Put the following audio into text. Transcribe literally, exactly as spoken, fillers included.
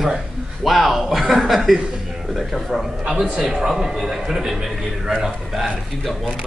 Right. Wow, where'd that come from? I would say probably that could have been mitigated right off the bat. If you've got one.